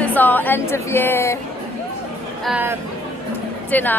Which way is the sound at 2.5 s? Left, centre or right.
Centre.